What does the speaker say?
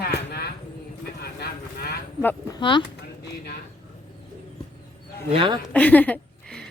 อาบน้ำไม่อาบน้ำนะ แบบฮะ มันดีนะ เนี่ย